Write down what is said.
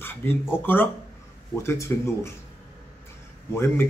بيه الاكرة وتطفي النور. مهم.